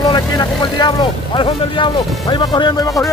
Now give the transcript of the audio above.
La esquina como el diablo, al del diablo. Ahí va corriendo, ahí va corriendo.